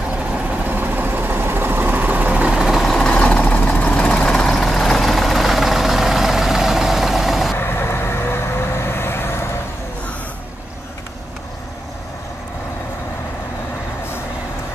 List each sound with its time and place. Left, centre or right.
0.3 s vehicle: right
2.6 s vehicle: centre
3.1 s vehicle: centre
7.5 s vehicle: left